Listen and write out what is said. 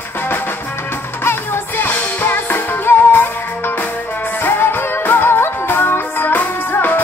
And you were sitting there singing, same old lonesome song.